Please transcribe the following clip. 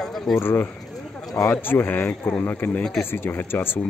और आज जो हैं कोरोना के नए केसेस जो हैं 400।